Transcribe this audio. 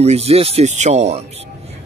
Resist his charms.